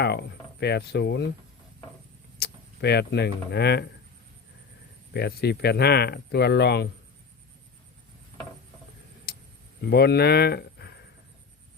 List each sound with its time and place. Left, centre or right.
0.0 s speech: left
2.4 s speech: left
5.1 s speech: left
9.3 s a sound: left
9.8 s speech: left